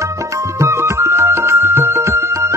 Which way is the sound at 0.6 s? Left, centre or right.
Right.